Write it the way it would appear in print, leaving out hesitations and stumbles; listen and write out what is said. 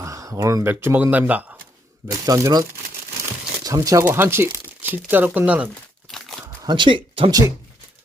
오늘 맥주 먹은 날입니다. 맥주 안주는 참치하고 한치, 치자로 끝나는 한치, 참치.